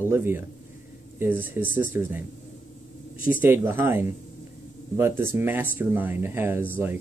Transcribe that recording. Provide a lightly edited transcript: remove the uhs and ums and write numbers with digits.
Olivia is his sister's name. She stayed behind, but this mastermind has, like,